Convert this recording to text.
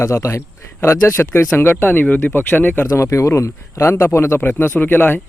जात आहे. राज्यात शेतकरी संघटना आणि विरोधी पक्षाने कर्जमाफीवरून रान तापवण्याचा प्रयत्न सुरू केला आहे.